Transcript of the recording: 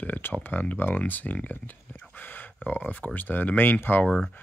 the top end balancing, and of course the main power.